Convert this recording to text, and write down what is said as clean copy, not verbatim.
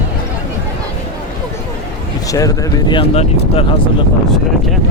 İçeride bir yandan iftar hazırlıkları sürerken.